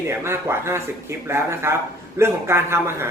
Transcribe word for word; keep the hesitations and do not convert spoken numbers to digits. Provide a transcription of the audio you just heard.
เนี่ยมากกว่า ห้าสิบ คลิปแล้วนะครับ เรื่องของการทำอาหาร